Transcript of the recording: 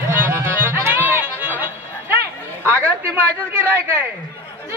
अरे, काय? अगं, ती माझीच गिरायक आहे.